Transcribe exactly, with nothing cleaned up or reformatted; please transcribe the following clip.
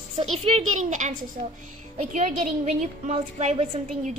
So if you're getting the answer, so like you're getting, when you multiply with something, you